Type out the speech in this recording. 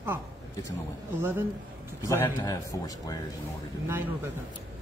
Ah. It's an 11. 11 to Because I have to have 4 squares in order to... 9 or better.